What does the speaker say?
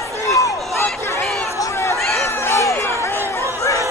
Lock your hands, Chris! Lock your hands!